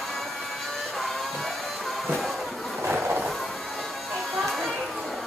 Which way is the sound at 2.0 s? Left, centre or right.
Centre.